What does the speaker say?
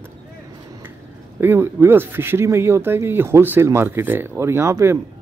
लेकिन viewers, fishery में ये होता है कि ये होलसेल मार्केट है और यहाँ पे।